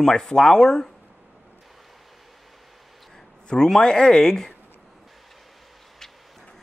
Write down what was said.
My flour, through my egg,